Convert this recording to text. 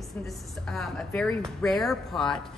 And this is a very rare pot.